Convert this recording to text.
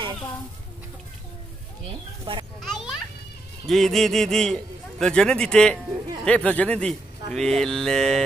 Di. Belanjane ndi, Dik? Dik, belanjane ndi? Wile.